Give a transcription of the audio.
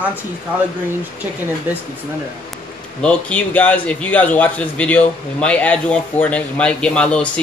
Aunties, collard greens, chicken, and biscuits. None of that. Low key, guys, if you guys are watching this video, we might add you on Fortnite. We might get my little